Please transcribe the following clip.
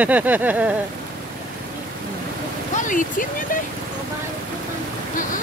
Kok licin ya teh?